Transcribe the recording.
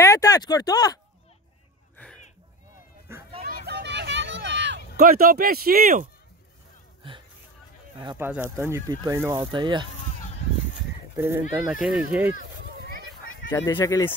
É, Tati, cortou? Cortou o peixinho. Aí, rapaziada, tanto de pipa aí no alto aí, ó. Representando daquele jeito. Já deixa aquele